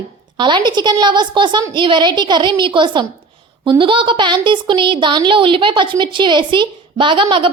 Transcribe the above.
అలాంటి chicken lovers కోసం ఈ వెరైటీ కర్రీ మీకోసం. ముందుగా ఒక ప్యాన్ తీసుకుని దానిలో ఉల్లిపాయ, పచ్చిమిర్చి వేసి బాగా మగ్గ.